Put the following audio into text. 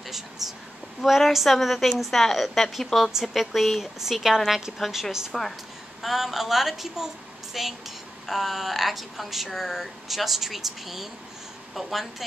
Conditions. What are some of the things that people typically seek out an acupuncturist for? A lot of people think acupuncture just treats pain, but one thing